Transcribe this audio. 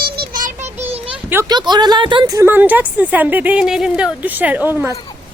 Ver bebeğimi. Yok yok, oralardan tırmanacaksın sen. Bebeğin elinde düşer, olmaz.